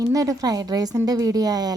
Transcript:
ഇന്നൊരു fried റൈസിന്റെ video ആയാലും.